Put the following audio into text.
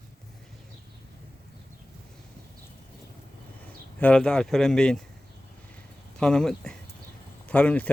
Herhalde Alperen Bey'in tanımı tarım.